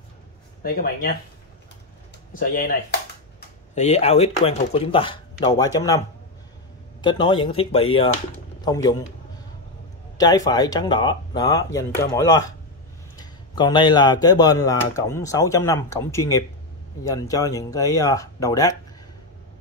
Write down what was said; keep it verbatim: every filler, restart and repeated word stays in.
Đây các bạn nha, sợi dây này, sợi dây a u ích quen thuộc của chúng ta, đầu ba chấm năm, kết nối những thiết bị thông dụng trái phải trắng đỏ đó, dành cho mỗi loa. Còn đây là kế bên là cổng sáu chấm năm, cổng chuyên nghiệp dành cho những cái đầu đát.